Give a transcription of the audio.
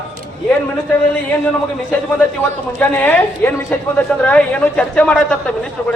ಏನ್ ಮಿನಿಸ್ಟರ್ ಅಲ್ಲಿ ಏನ್ ನಮಗೆ ಮೆಸೇಜ್ ಬಂದೈತಿ ಇವತ್ತು ಮುಂಜಾನೆ? ಏನ್ ಮೆಸೇಜ್ ಬಂದೈತಿ ಅಂದ್ರೆ, ಏನು ಚರ್ಚೆ ಮಾಡತ್ತ ಮಿನಿಸ್ಟರ್.